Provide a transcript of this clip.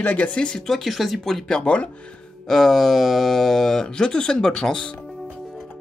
Lagacé, c'est toi qui es choisi pour l'hyperbole. Je te souhaite bonne chance.